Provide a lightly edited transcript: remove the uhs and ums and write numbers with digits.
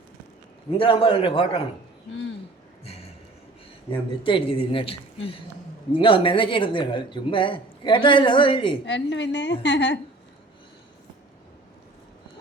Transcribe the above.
ഇന്ദിരാമ്പാളിന്റെ പാട്ടാണ്. ഞാൻ വെച്ചടിച്ച് തിന്നിട്ട് നിങ്ങളെ മെനക്കെടുത്ത് ചുമ്മാ കേട്ടാൽ രസമില്ലേ? ഉണ്ട് പിന്നെ.